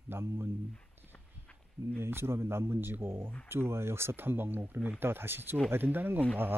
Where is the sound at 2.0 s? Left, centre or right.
Right.